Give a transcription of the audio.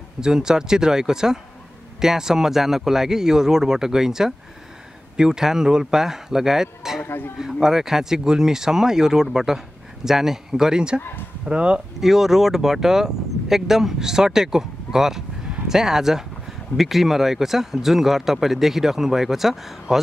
जुन चर्चित रहेको छ त्यहाँसम्म जानको लागि यो रोडबाट गइन्छ। प्युठान, रोल्पा लगायत अर्घाखाँची, गुल्मीसम्म यो रोडबाट जाने गरिन्छ र यो रोडबाट एकदम सटेको घर चाहिँ आज बिक्रीमा रहेको छ, जुन घर तपाईले देखिराख्नु भएको छ।